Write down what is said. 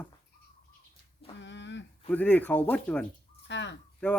อืม ลอตเตอรี่เข้าเบิดจวน ค่ะ แต่ว่า